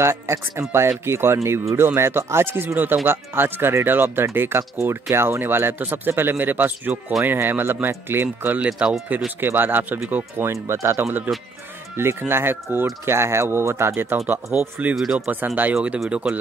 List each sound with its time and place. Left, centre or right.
0.0 s speech: right
8.6 s speech: centre
9.4 s speech: right
10.4 s speech: right
14.8 s speech: right
16.1 s speech: centre